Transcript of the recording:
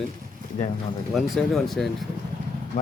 Jaganmohan Reddy. 170, 175.